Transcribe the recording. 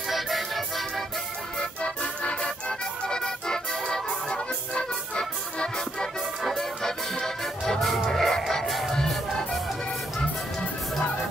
(no speech)